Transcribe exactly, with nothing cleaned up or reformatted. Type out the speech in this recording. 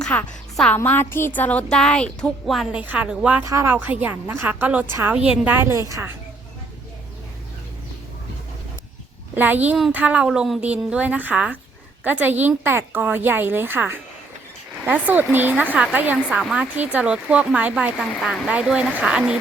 ค่ะ สามารถที่จะลดได้ทุกวันเลยค่ะ หรือว่าถ้าเราขยันนะคะ ก็ลดเช้าเย็นได้เลยค่ะ และยิ่งถ้าเราลงดินด้วยนะคะ ก็จะยิ่งแตกกอใหญ่เลยค่ะ และสูตรนี้นะคะก็ยังสามารถที่จะลดพวกไม้ใบต่างๆ ได้ด้วยนะคะ อันนี้